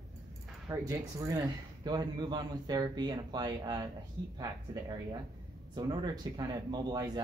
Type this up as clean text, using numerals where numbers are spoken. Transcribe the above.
All right, Jake, so we're gonna go ahead and move on with therapy and apply a heat pack to the area. So in order to kind of mobilize